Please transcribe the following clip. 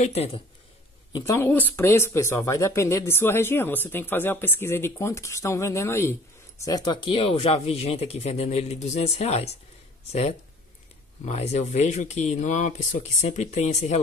80. Então, os preços, pessoal, vai depender de sua região. Você tem que fazer a pesquisa de quanto que estão vendendo aí, certo? Aqui eu já vi gente aqui vendendo ele de R$ 200, certo? Mas eu vejo que não é uma pessoa que sempre tem esse relógio.